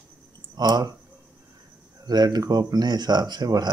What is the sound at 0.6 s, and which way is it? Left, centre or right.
Speech, right.